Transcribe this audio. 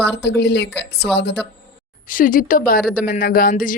വാർത്തകളിലേക്ക് സ്വാഗതം. ശുചിത്വ ഭാരതമെന്ന ഗാന്ധിജി.